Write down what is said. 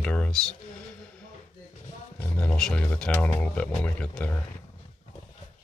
Honduras. And then I'll show you the town a little bit when we get there.